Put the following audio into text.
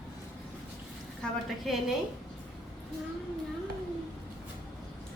খাবারটা খেয়ে নেই।